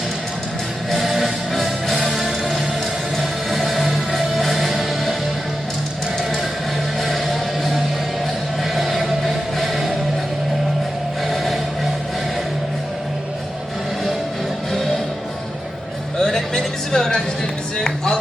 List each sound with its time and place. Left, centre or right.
0.9 s music: centre
7.0 s music: centre
11.3 s music: centre
16.1 s a sound: centre
17.7 s music: left